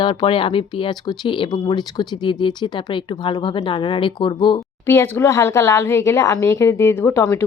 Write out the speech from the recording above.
দেওয়ার পরে আমি পেঁয়াজ কুচি এবং মরিচ কুচি দিয়ে দিয়েছি। তারপর একটু ভালোভাবে নাড়ানাড়ি করব। পেঁয়াজগুলো হালকা লাল হয়ে গেলে আমি এখানে দিয়ে দেবো টমেটো।